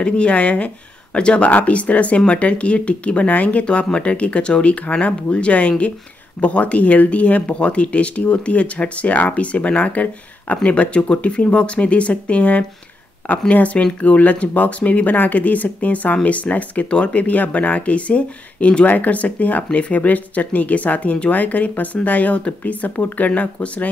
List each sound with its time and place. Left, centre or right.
0.0 s speech: left
1.5 s speech: left
18.9 s speech: left
22.8 s speech: left